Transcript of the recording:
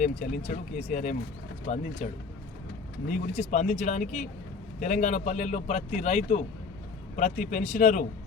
ఏం చెల్లించడు, కేసీఆర్ ఏం స్పందించాడు. నీ గురించి స్పందించడానికి తెలంగాణ పల్లెల్లో ప్రతి రైతు, ప్రతి పెన్షనరు,